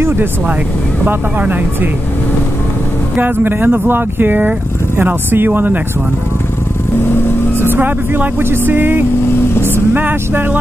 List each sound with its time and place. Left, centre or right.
0.0 s speech: right
1.0 s speech: right
3.2 s speech: right
7.0 s vehicle: left
7.7 s speech: right
9.3 s vehicle: left
9.9 s speech: right